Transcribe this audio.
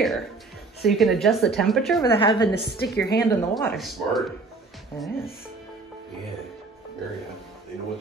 So you can adjust the temperature without having to stick your hand in the water. Smart. It is. Yeah, Marriott. They know what.